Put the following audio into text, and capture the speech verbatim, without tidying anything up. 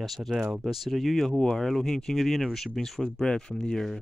Yasharel. Blessed are you, Yahuwah, our Elohim, King of the universe, who brings forth bread from the earth.